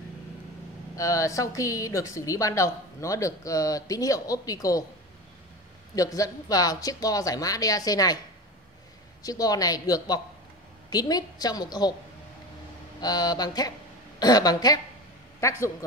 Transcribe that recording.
Sau khi được xử lý ban đầu, nó được tín hiệu optical được dẫn vào chiếc bo giải mã DAC này. Chiếc bo này được bọc kín mít trong một cái hộp bằng thép. Tác dụng của